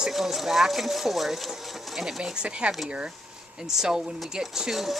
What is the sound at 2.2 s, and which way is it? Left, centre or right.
Speech, centre.